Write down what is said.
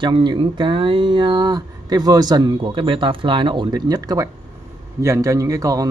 Trong những cái version của cái Betaflight nó ổn định nhất các bạn, dành cho những cái con.